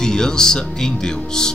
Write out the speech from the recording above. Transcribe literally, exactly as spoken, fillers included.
Confiança em Deus.